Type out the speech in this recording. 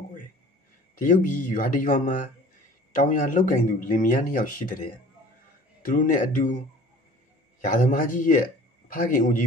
ကွယ်။တရုတ်ပြည်ရွာတရွာမှာတောင်ယာလုပ်ကိုင်သူလင်မယားနှစ်ယောက်ရှိတဲ့။သူတို့နဲ့အတူယာသမားကြီးရဲ့ဖခင်ဦးကြီး။